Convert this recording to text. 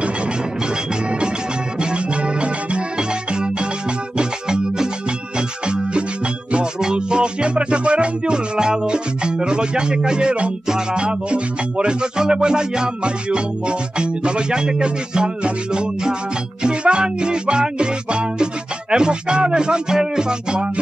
Los rusos siempre se fueron de un lado, pero los yanquis cayeron parados. Por eso el sol le vuela llama y humo, y a los yanquis que pisan la luna. Y van, y van, y van, en busca de San Pedro y San Juan.